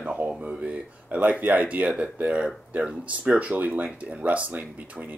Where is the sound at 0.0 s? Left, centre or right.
Right.